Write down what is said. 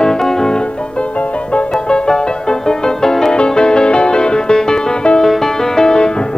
(no speech)